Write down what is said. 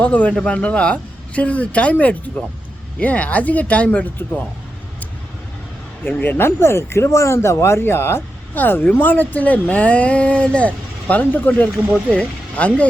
போக வேண்டுமென்றால் சிறிது டைம் எடுத்துக்கும். ஏன் அதிக டைம் எடுத்துக்கும். என்னுடைய நண்பர் கிருபானந்த வாரியார் விமானத்தில் மேலே பறந்து கொண்டு இருக்கும்போது அங்கே